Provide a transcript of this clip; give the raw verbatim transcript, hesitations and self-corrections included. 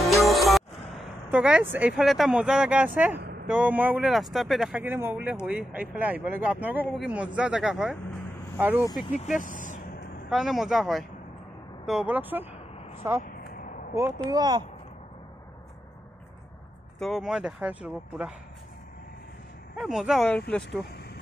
তো গাইজ, এইফালে এটা মজা জেগা আছে। তো মই বোলে ৰাস্তাৰ পৰা দেখা কিনে মই বোলে হৈ এইফালে আহিব লাগিব। আপোনালোকেও ক'ব কি মজা জেগা হয় আৰু পিকনিক প্লেচ কাৰণে মজা হয়। তো ব'লকচোন চাওঁ। অ' তুইও আহ। তো মই দেখাই আছোঁ ৰ'ব, পূৰা এই মজা হয় আৰু প্লেচটো।